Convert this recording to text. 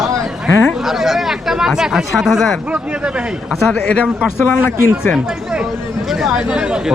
হ্যাঁ, আচ্ছা, 7,000। আচ্ছা, এটা পার্সোনাল না কিনছেন?